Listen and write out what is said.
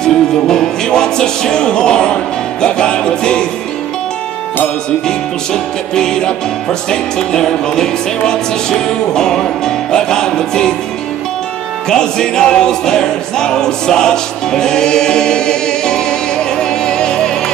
To the womb. He wants a shoehorn, the kind with teeth. 'Cause people should get beat up for stating their beliefs. He wants a shoehorn, the kind with teeth. 'Cause he knows there's no such thing.